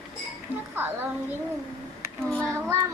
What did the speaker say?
แม่ขอลองนิดนึงมาว่า